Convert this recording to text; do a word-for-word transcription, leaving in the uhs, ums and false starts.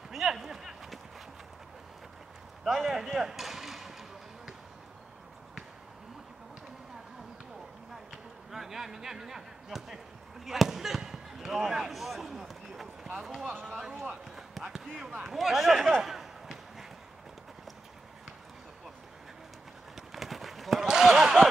Меня, меня. Даня, где? Меня, меня, меня. Хорош, хорош. Активно. Лёшка!